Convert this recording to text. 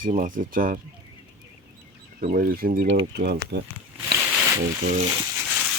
মাছের চার, মেডিসিন দিলাম একটু হালকা। এরপরে।